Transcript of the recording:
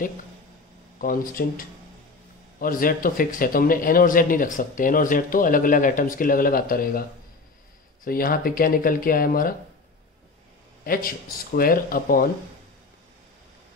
Constant, और z तो fix है, तो हमने n और z नहीं रख सकते, n और z तो अलग अलग एटम्स के अलग अलग आता रहेगा। तो यहाँ पे क्या निकल के आया हमारा, h square upon।